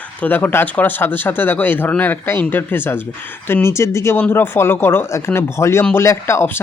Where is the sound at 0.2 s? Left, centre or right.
Left.